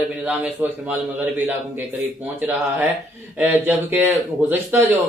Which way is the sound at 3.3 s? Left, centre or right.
Right.